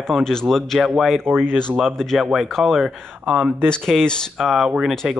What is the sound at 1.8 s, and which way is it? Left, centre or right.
Speech, centre.